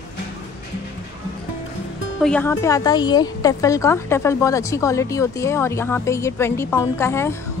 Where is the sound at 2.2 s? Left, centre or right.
Centre.